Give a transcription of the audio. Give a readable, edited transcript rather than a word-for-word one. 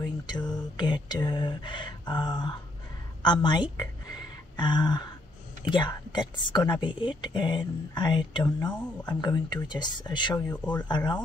Going to get a mic. Yeah, that's gonna be it, and I don't know, I'm going to just show you all around.